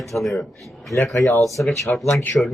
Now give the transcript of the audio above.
Tanıyor. Plakayı alsa ve çarpılan kişi ölmüş.